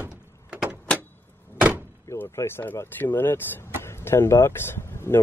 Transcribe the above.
You'll replace that in about 2 minutes. 10 bucks. No